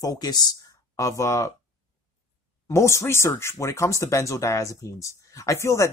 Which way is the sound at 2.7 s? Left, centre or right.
Left.